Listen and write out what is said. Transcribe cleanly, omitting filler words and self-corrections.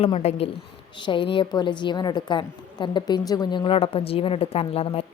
ഉണ്ടെങ്കിൽ ഷൈനിയെപ്പോലെ ജീവനൊടുക്കാൻ, തന്റെ പിഞ്ചു കുഞ്ഞുങ്ങളോടൊപ്പം ജീവനൊടുക്കാനല്ലാതെ.